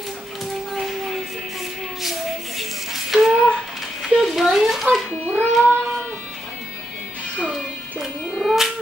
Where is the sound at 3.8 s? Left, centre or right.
Centre.